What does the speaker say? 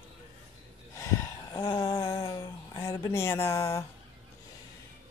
I had a banana.